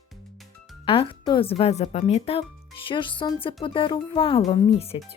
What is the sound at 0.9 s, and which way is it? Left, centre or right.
Speech, centre.